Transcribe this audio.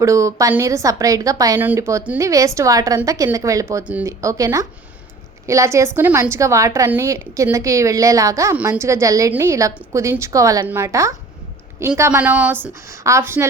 ఇప్పుడు పన్నీరు సపరేట్గా పైన ఉండిపోతుంది, వేస్ట్ వాటర్ అంతా కిందకి వెళ్ళిపోతుంది. ఓకేనా? ఇలా చేసుకుని మంచిగా వాటర్ అన్నీ కిందకి వెళ్ళేలాగా మంచిగా జల్లెడిని ఇలా కుదించుకోవాలన్నమాట. ఇంకా మనం ఆప్షనల్.